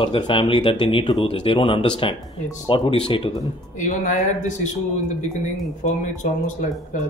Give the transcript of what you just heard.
Or their family that they need to do this. They don't understand. Yes. What would you say to them? Even I had this issue in the beginning. For me, it's almost like